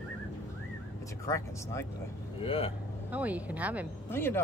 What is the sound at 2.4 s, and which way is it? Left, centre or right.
Speech, left.